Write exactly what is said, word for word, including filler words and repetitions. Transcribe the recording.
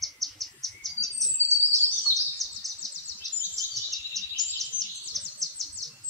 (no speech)